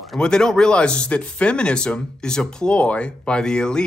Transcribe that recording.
And what they don't realize is that feminism is a ploy by the elite.